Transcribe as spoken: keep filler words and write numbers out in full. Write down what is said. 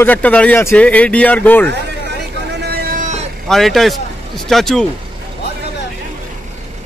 একটা দাঁড়িয়ে আছে এডিআর গোল্ড, আর এটা স্ট্যাচু।